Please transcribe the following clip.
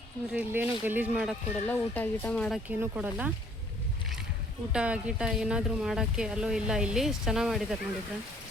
ಅಂದರೆ ಇಲ್ಲೇನು ಗಲೀಜು ಮಾಡೋಕ್ಕೆ ಕೊಡಲ್ಲ, ಊಟ ಗೀಟ ಮಾಡೋಕ್ಕೇನು ಕೊಡಲ್ಲ. ಊಟ ಗೀಟ ಏನಾದರೂ ಮಾಡೋಕ್ಕೆ ಅಲೋ ಇಲ್ಲ ಇಲ್ಲಿ. ಚೆನ್ನಾಗಿ ಮಾಡಿದ್ದಾರೆ ನೋಡಿ ಫ್ರೆಂಡ್.